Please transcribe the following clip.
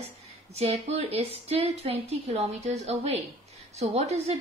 Jaipur is still 20 kilometers away. So what is the